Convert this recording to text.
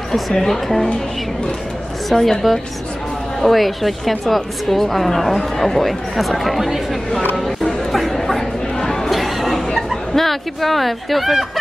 Get some good cash. Sell your books. Oh wait, should I cancel out the school? I don't know. Oh boy, that's okay. No, keep going. Do it for the...